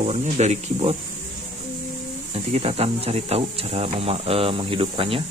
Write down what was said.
Powernya dari keyboard. Nanti kita akan cari tahu cara menghidupkannya.